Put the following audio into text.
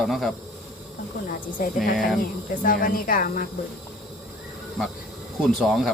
เนาะครับ บางคนอาจสิใส่แต่ผักขะแยง แต่สาวกรรณิกามักเบิด มักคูณสองครับ